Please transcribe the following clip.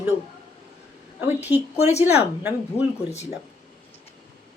আমি ঠিক করেছিলাম না আমি ভুল করেছিলাম?